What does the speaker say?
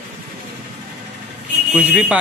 कुछ भी।